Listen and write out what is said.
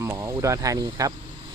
หมออุดรธานีครับ